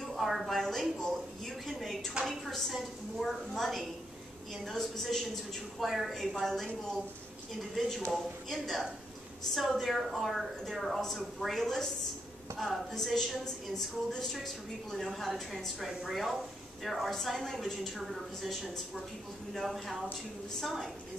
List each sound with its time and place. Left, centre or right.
0.0 s a woman's voice: centre
8.5 s a woman's voice: centre